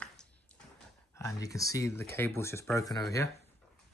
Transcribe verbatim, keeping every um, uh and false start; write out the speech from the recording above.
And you can see the cable's just broken over here.